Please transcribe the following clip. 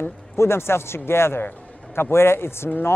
Put themselves together. Capoeira, it's not.